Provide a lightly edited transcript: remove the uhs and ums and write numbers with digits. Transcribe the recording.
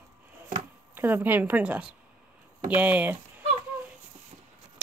Because I became a princess. Yeah.